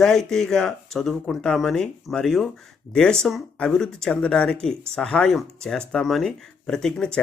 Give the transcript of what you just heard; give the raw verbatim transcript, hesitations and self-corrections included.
నిజాయితీగా చదువుకుంటామని మరియు దేశం అభివృద్ధి చెందడానికి సహాయం చేస్తామని ప్రతిజ్ఞ.